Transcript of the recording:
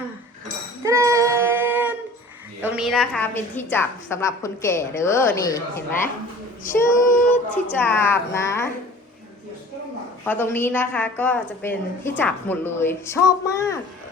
เทรน ตรงนี้นะคะเป็นที่จับสำหรับคนแก่เด้อนี่เห็นไหมชื่อที่จับนะ พอตรงนี้นะคะก็จะเป็นที่จับหมดเลยชอบมาก